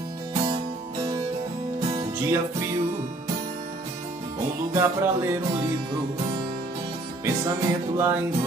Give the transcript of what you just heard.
Um dia frio, um bom lugar pra ler um livro, pensamento lá em